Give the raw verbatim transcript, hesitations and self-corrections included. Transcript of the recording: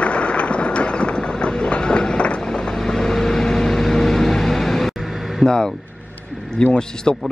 Nou, de jongens die stoppen.